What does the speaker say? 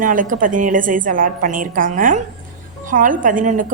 14க்கு 17 size allot பண்ணியிருக்காங்க. Hall 11க்கு.